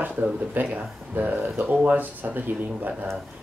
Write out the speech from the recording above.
The back, the old ones started healing, but.